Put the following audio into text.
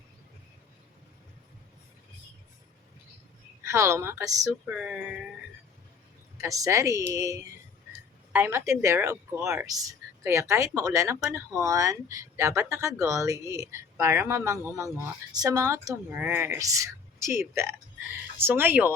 Hello mga ka-super! Kasari! I'm a tindera, of course. Kaya kahit maulan ang panahon, dapat nakagoli para mamango-mango sa mga tumers. Diba? So ngayon,